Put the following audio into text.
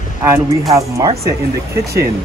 And we have Marcia in the kitchen.